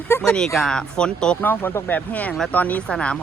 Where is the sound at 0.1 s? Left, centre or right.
Centre.